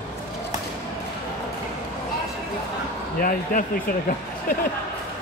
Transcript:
Yeah, you definitely should have got it.